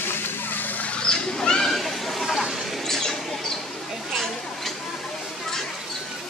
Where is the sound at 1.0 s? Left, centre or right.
Centre.